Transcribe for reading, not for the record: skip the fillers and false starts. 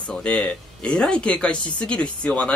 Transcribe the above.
ので、えらい警戒しすぎる必要はな